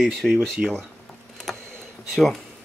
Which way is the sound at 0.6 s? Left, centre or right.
Centre.